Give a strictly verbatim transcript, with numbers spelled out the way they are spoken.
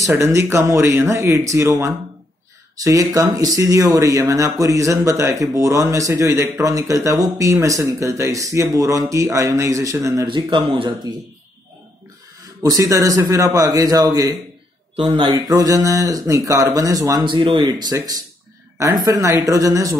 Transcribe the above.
Suddenly कम हो रही है ना eight zero one. सो ये कम इसीलिए हो रही है, मैंने आपको रीजन बताया कि बोरॉन में से जो इलेक्ट्रॉन निकलता है वो पी में से निकलता है, इसलिए बोरॉन की आयोनाइजेशन एनर्जी कम हो जाती है। उसी तरह से फिर आप आगे जाओगे तो नाइट्रोजन है नहीं carbon is one zero eight six and फिर नाइट्रोजन is.